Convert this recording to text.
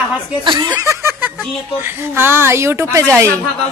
हाँ, यूट्यूब पे जाई।